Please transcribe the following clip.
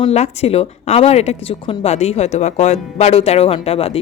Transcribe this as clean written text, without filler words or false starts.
লাগছিল, আবার এটা কিছুক্ষণ বাদেই হয়তো বা 12-13 ঘন্টা বাদেই।